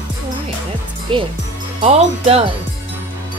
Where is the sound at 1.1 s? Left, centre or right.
Centre.